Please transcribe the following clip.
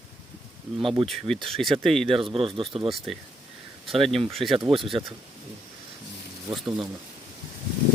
Мабуть, від 60 йде розброс до 120. В середньому 60-80 в основному.